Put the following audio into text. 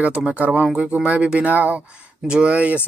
तो मैं करवाऊँगा, क्योंकि मैं भी बिना जो है ये।